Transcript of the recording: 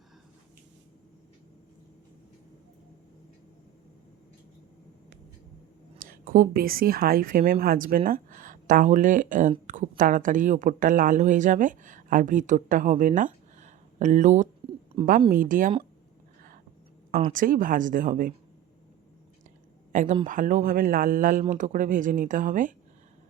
খুব বেশি হাই ফ্লেমে ভাজবে না, তাহলে খুব তাড়াতাড়ি ওপরটা লাল হয়ে যাবে আর ভিতরটা হবে না। লো বা মিডিয়াম আঁচেই ভাজতে হবে। একদম ভালোভাবে লাল লাল মতো করে ভেজে নিতে হবে।